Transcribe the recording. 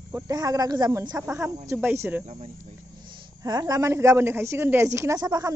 गथे हाग्रा गोजामोन, साफा खालामजोब्बाय इसोरो। हा लामानिखौ गाबोन देखायसिगोन दे, जिखिना साफा खालाम।